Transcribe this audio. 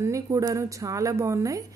అన్నీ కూడాను చాలా బాగున్నాయి.